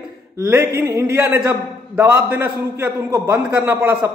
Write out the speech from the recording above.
लेकिन इंडिया ने जब दबाव देना शुरू किया तो उनको बंद करना पड़ा।